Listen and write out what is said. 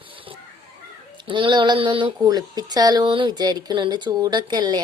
ഞങ്ങൾ അവളൊന്നൊന്നും കുളിപ്പിച്ചാലോ എന്ന് വിചാരിക്കുന്നുണ്ട്. ചൂടൊക്കെ അല്ലേ.